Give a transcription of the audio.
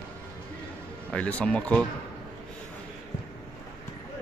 अहिलेसम्मको।